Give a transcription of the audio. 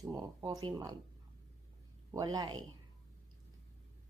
Mo, coffee mug. Wala eh.